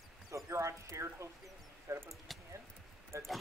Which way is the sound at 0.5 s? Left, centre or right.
Right.